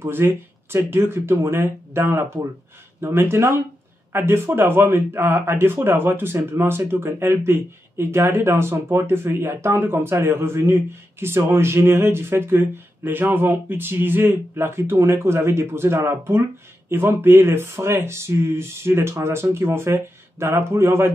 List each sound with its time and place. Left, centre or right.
0.0 s speech: right